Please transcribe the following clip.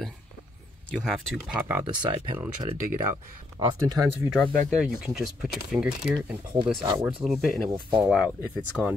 You'll have to pop out the side panel and try to dig it out. Oftentimes, if you drop back there, you can just put your finger here and pull this outwards a little bit and it will fall out if it's gone.